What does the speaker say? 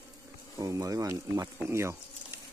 Ồ, mới mà mật cũng nhiều.